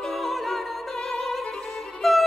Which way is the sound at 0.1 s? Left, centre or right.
Centre.